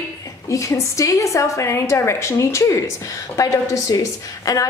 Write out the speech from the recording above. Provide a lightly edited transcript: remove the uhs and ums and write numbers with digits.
You can steer yourself in any direction you choose by Dr. Seuss, and I